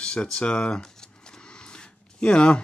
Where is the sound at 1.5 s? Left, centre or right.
Left.